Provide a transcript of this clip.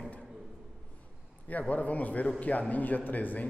E agora vamos ver o que a Ninja 300.